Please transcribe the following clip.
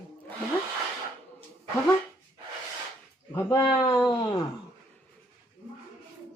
বাবা বাবা বাবা।